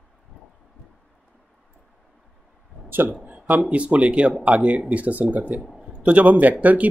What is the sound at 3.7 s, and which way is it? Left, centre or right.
Speech, right.